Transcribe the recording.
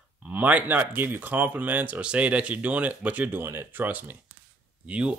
Might not give you compliments or say that you're doing it, but you're doing it. Trust me. You